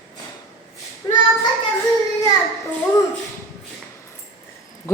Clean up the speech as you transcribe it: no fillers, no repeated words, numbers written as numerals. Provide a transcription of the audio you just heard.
लोकांच्या घरी जातो.